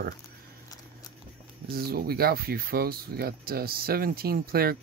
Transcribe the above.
This is what we got for you folks. We got 17 player